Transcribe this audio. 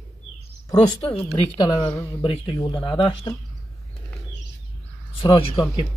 Просто bir ikkita yo'ldan adashdim. Siroj ukam kelib.